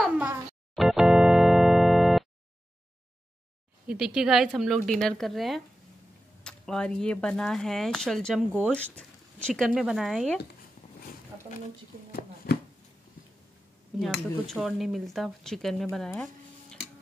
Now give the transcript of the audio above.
ये देखिए गाइस, हम लोग डिनर कर रहे हैं और ये बना है शलजम गोश्त, चिकन में बनाया है ये। अपन लोग चिकन में बनाते हैं, यहाँ पे कुछ और नहीं मिलता, चिकन में बनाया है।